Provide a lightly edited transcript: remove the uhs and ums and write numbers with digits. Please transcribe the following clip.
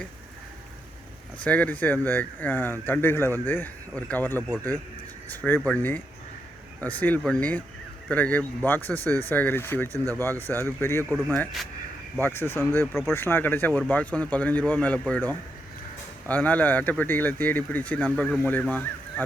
சேகரித்த அந்த தண்டுகளை வந்து ஒரு கவரில் போட்டு ஸ்ப்ரே பண்ணி சீல் பண்ணி, பிறகு பாக்ஸஸ் சேகரித்து வச்சுருந்த பாக்ஸ், அது பெரிய கொடுமை. பாக்ஸஸ் வந்து ப்ரொஃபஷ்னலாக கிடைச்சா ஒரு பாக்ஸ் வந்து 15 ரூபா மேலே போயிடும். அதனால் அட்டைப்பெட்டிகளை தேடி பிடிச்சி நண்பர்கள் மூலிமா.